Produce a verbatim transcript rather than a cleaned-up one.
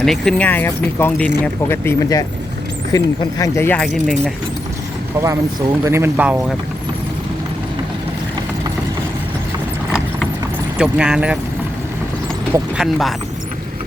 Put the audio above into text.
อันนี้ขึ้นง่ายครับ มีกองดินครับ ปกติมันจะ ขึ้นค่อนข้างจะยากนิดนึงนะ เพราะว่ามันสูงตัวนี้มันเบาครับ จบงานแล้วครับ หกพัน บาท